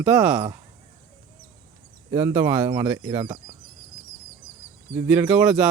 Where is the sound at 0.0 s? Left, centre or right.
Centre.